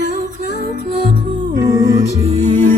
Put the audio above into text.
เคล้าคลอคู่เคีย